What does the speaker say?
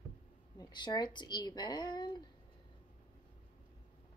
Make sure it's even.